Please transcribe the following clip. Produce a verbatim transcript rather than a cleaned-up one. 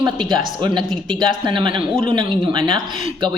Matigas or nagtitigas na naman ang ulo ng inyong anak, gawin